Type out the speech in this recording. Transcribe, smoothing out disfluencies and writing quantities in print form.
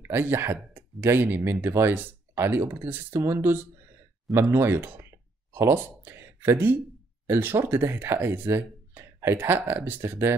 اي حد جايني من device عليه operating system Windows ممنوع يدخل. خلاص، فدي الشرط ده هيتحقق إزاي؟ هيتحقق باستخدام.